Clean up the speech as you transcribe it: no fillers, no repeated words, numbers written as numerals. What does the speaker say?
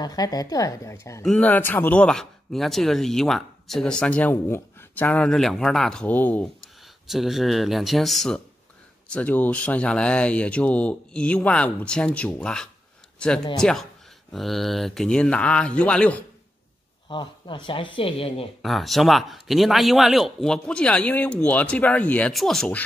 还得掉一点钱。那差不多吧。你看这个是1万，这个3500，加上这两块大头，这个是2400，这就算下来也就15900了。这样，给您拿1.6万。好，那先谢谢你。啊，行吧，给您拿1.6万。我估计啊，因为我这边也做首饰。